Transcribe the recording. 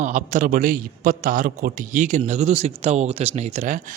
ಆಪ್ತರ ಬಳಿ 26 ಕೋಟಿ ಹೀಗೆ ನಗದು ಸಿಗ್ತಾ ಹೋಗುತ್ತೆ ಸ್ನೇಹಿತರೆ.